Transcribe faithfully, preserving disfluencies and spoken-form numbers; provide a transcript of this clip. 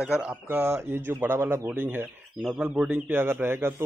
अगर आपका ये जो बड़ा वाला बोर्डिंग है नॉर्मल बोर्डिंग पे अगर रहेगा तो।